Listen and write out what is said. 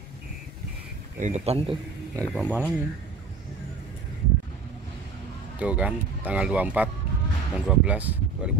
Dari depan tuh, dari Pemalang. Tuh kan, tanggal 24 dan 12.